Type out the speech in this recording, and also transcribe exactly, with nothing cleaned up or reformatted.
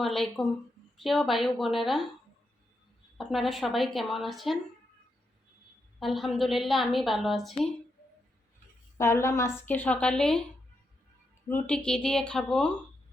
আলাইকুম প্রিয় বায়ু বোনেরা, আপনারা সবাই কেমন আছেন? আলহামদুলিল্লাহ, আমি ভালো আছি। ভাবলাম আজকে সকালে রুটি কী দিয়ে খাবো।